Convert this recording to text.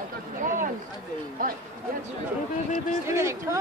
You're getting.